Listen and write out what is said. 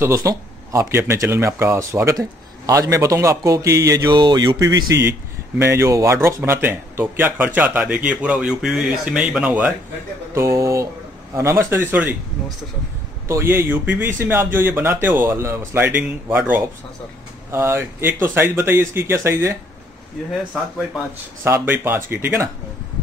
तो दोस्तों, आपके अपने चैनल में आपका स्वागत है। आज मैं बताऊंगा आपको कि ये जो यूपीवीसी में जो वार्डरोब्स बनाते हैं तो क्या खर्चा आता है। देखिए पूरा यूपीवीसी में ही बना हुआ है। तो नमस्ते ईश्वर जी। नमस्ते सर। तो ये यूपीवीसी में आप जो ये बनाते हो स्लाइडिंग वार्डरोब्स, हाँ सर। एक तो साइज बताइए इसकी क्या साइज है? ये है 7 बाई 5। 7 बाई 5 की, ठीक है ना।